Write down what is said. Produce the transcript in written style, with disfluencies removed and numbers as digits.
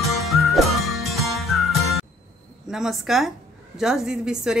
ନମସ୍କାର, ଜସ୍ ଦିଦି ବିଶ୍ୱରେ।